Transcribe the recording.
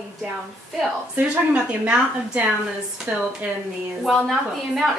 Down fill. So you're talking about the amount of down that is filled in these Well, not the amount.